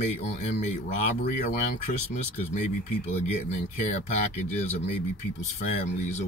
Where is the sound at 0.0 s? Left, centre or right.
Left.